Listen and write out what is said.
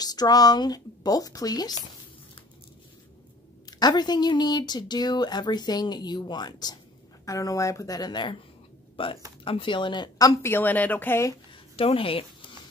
Strong, both please. Everything you need to do everything you want. I don't know why I put that in there, but I'm feeling it. I'm feeling it, okay? Don't hate.